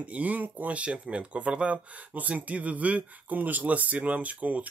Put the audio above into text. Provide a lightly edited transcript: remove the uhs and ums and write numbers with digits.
E inconscientemente com a verdade, no sentido de como nos relacionamos com outros.